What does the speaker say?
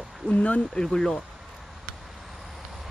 웃는 얼굴로.